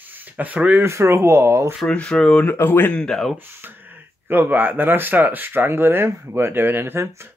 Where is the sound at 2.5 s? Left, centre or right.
Left.